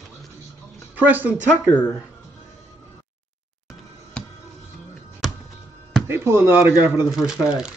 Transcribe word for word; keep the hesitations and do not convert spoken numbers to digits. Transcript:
Preston Tucker. Hey, pulling the autograph out of the first pack.